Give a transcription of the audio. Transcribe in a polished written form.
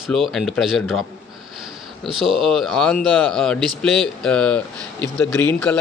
Flow and pressure drop. So on the display, if the green color